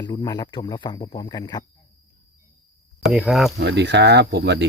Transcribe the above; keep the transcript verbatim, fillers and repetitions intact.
ลุ้นมารับชมรับฟังพร้อมๆกันครับ สวัสดีครับ สวัสดีครับ ผมสวัสดี